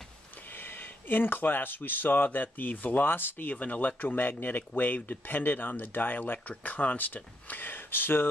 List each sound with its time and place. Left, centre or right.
0.6 s speech: left